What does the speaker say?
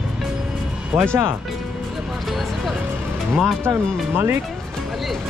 পয়সা মাস্টার মালিক।